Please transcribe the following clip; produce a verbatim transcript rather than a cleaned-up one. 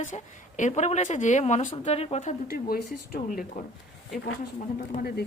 এরপরে বলেছে যে মনসবদারির প্রথা দুটি বৈশিষ্ট্য উল্লেখ করো। এই প্রশ্নের সমাধানটা তোমাদের।